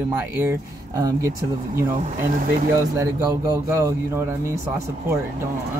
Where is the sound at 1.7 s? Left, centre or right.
Right.